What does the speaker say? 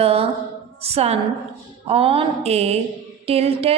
The sun on a tilted.